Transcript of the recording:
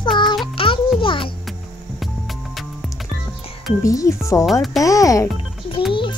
For animal. B for bat. B.